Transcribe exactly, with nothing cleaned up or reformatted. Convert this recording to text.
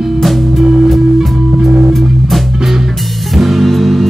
(no speech)